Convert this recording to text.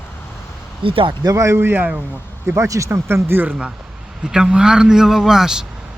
І так, давай уявимо. Ти бачиш, там тандирна. І там гарний лаваш.